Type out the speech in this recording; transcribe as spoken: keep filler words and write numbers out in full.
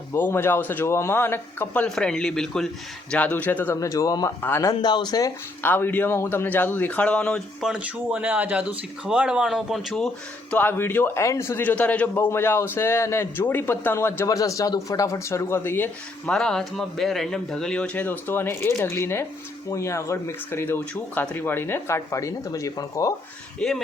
બહુ મજા આવશે જોવામાં અને કપલ ફ્રેન્ડલી બિલકુલ જાદુ છે, તો તમને જોવામાં આનંદ આવશે. આ વિડીયોમાં હું તમને જાદુ દેખાડવાનો પણ છું અને આ જાદુ શીખવાડવાનો પણ છું, તો આ વિડીયો એન્ડ સુધી જોતા રહેજો, બહુ મજા આવશે. અને જોડી પત્તાનું આ જબરજસ્ત જાદુ ફટાફટ શરૂ કરી દઈએ. મારા હાથમાં બે રેન્ડમ ઢગલીઓ છે દોસ્તો, અને એ ઢગલીને હું અહીંયા આગળ મિક્સ કરી દઉં છું, કાતરી પાડીને, કાટ પાડીને, તમે જે પણ કહો એ.